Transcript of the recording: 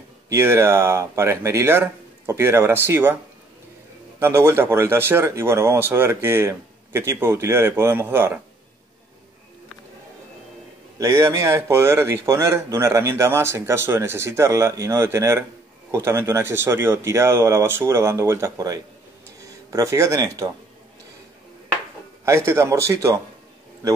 Piedra para esmerilar o piedra abrasiva, dando vueltas por el taller y bueno, vamos a ver qué tipo de utilidad le podemos dar. La idea mía es poder disponer de una herramienta más en caso de necesitarla y no de tener justamente un accesorio tirado a la basura o dando vueltas por ahí. Pero fíjate en esto. A este tamborcito le